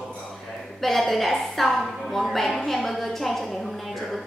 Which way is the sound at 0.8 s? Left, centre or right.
Centre.